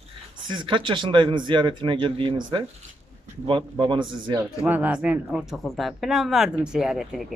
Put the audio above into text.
Siz kaç yaşındaydınız ziyaretine geldiğinizde? Babanızı ziyarete Vallahi ben ortaokulda falan vardım ziyaretine.